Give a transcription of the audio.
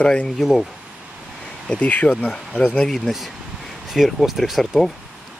Crying Yellow. Это еще одна разновидность сверхострых сортов.